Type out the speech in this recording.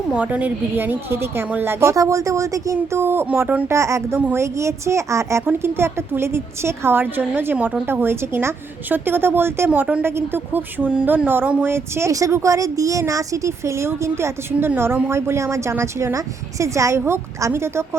মটনের বিরিয়ানি খেতে কেমন লাগে। কথা বলতে বলতে কিন্তু মটনটা একদম হয়ে গিয়েছে, আর এখন কিন্তু একটা তুলে দিচ্ছে খাওয়ার জন্য যে মটনটা হয়েছে কিনা। সত্যি কথা বলতে মটনটা কিন্তু খুব সুন্দর নরম হয়েছে। প্রেসার কুকারে দিয়ে না সিটি ফেলেও কিন্তু এত সুন্দর নরম হয় বলে আমার জানা ছিল না। সে যাই হোক, আমি ততক্ষণ।